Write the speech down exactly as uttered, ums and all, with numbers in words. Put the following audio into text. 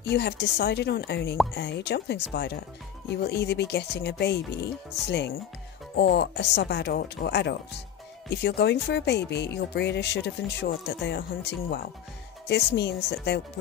You have decided on owning a jumping spider. You will either be getting a baby, sling, or a subadult or adult. If you're going for a baby, your breeder should have ensured that they are hunting well. This means that they will